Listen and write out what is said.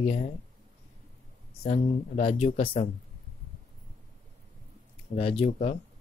गया है संघ, राज्यों का संघ, राज्यों का।